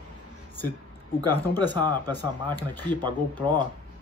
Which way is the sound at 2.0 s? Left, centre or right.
Centre.